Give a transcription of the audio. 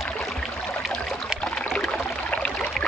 (no speech)